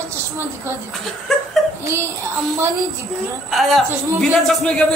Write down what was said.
चश्मा दिखा दिखा। ये अंबानी दिख रहा। आया, बिना चश्मे के।